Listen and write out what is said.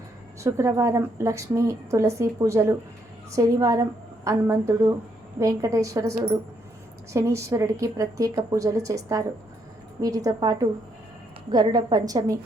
శుక్రవారం లక్ష్మీ తులసి పూజలు, శనివారం హనుమంతుడు, వెంకటేశ్వరుడు, శనీశ్వరుడికి ప్రత్యేక పూజలు చేస్తారు. వీటితో పాటు గరుడ పంచమి.